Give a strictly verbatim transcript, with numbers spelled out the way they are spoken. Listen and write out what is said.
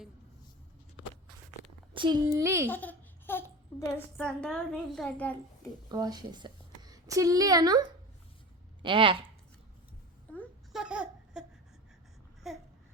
చిల్లి. Wash చేసా. చిల్లి అను. ఏ.